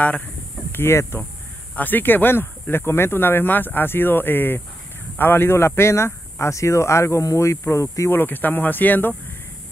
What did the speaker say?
Quieto. Así que bueno, les comento una vez más, ha valido la pena, ha sido algo muy productivo lo que estamos haciendo.